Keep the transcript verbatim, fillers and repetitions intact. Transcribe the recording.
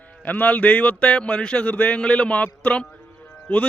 എന്നാൽ ദൈവത്തെ മനുഷ്യ ഹൃദയങ്ങളിൽ മാത്രം.